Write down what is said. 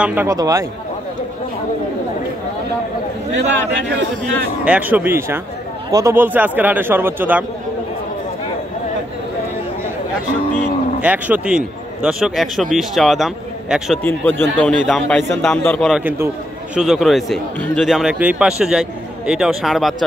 দামটা কত ভাই? 120। হ্যাঁ, কত বলছে আজকের হাটে সর্বোচ্চ দাম? 103। দর্শক 120 চাওয়া দাম, 103 পর্যন্ত উনি দাম পাইছেন। দাম দর করার কিন্তু সুযোগ রয়েছে। যদি আমরা একটু এই পাশে যাই, এটাও ষাঁড় বাচ্চা।